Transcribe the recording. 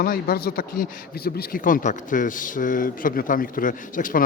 I bardzo taki, widzę, bliski kontakt z przedmiotami, z eksponatami.